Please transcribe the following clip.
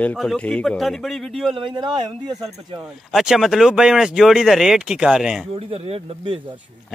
بالکل ٹھیک ہو۔ پٹھاں دی بڑی ویڈیو لویندے نا، ہوندی اصل پچھان۔ اچھا مطلوب بھائی، ہن اس جوڑی the rate کی کر رہے ہیں؟ جوڑی the rate 90,000 شروع۔